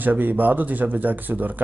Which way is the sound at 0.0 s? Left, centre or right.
Right.